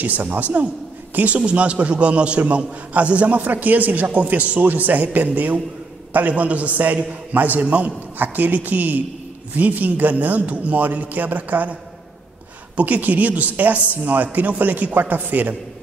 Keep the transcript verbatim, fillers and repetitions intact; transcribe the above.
Nós não. Quem somos nós para julgar o nosso irmão? Às vezes é uma fraqueza, ele já confessou, já se arrependeu, está levando a sério. Mas, irmão, aquele que vive enganando, uma hora ele quebra a cara. Porque, queridos, é assim, ó, que nem eu falei aqui quarta-feira.